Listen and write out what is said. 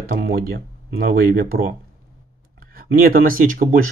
Этом моде на Wave Pro. Мне эта насечка больше.